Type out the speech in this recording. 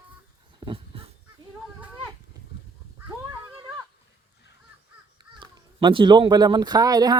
มันสิลงไปแล้วมันคายเด้ฮะ